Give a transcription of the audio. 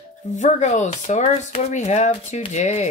Virgo Source, what do we have today?